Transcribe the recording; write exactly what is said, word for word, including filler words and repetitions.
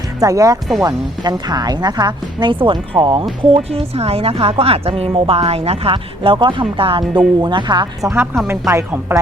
จะแยกส่วนกันขายนะคะ ในส่วนของผู้ที่ใช้นะคะก็อาจจะมี mobile นะคะ แล้วก็ทำการดูนะคะ สภาพความเป็นไปของแปลง